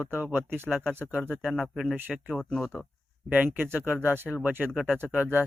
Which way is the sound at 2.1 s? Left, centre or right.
Centre.